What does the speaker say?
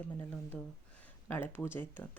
ಮನೇಲೊಂದು ನಾಳೆ ಪೂಜೆ ಇತ್ತು ಅಂತ.